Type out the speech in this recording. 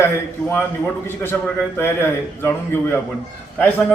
आहे किंवा निवडणुकीची कशा प्रकारे तयारी आहे, जाणून घेऊया आपण. काय सांगा?